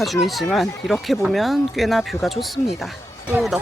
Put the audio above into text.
중이지만 이렇게 보면 꽤나 view가 좋습니다. 또.